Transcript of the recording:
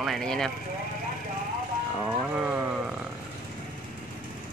Này nè nha anh em. Đó.